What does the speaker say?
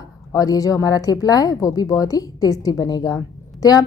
और ये जो हमारा थेपला है वो भी बहुत ही टेस्टी बनेगा। तो यहाँ।